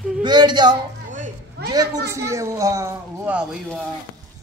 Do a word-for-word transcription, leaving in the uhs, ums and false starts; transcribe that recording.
बैठ जाओ, ये कुर्सी है वो। हाँ वाह भाई वाह।